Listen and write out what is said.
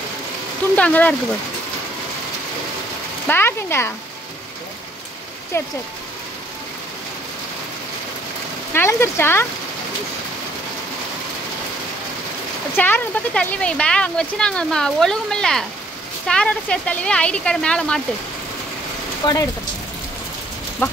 துண்டு அங்கே தான் இருக்கு பாரு. பேக்குங்க. சரி சரி, நலந்துருச்சா? சேர் அந்த பக்கம் தள்ளி வை. பேக் அங்கே வச்சு நாங்கள் ஒழுகுமில்ல, சேரோட சேர்த்து தள்ளி வை. ஐடி கார்டு மேலே மாட்டு. கொடை எடுக்கிறோம். வா.